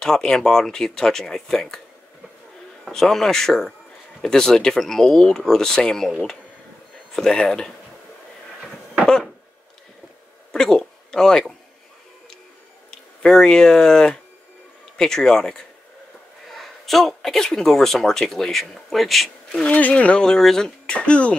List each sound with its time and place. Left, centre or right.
0.0 s speech: centre
2.9 s speech: centre
7.2 s speech: centre
10.5 s a sound: centre
12.9 s speech: centre
19.6 s speech: centre